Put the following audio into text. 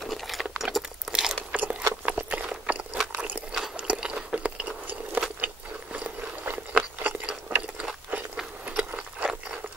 (no speech)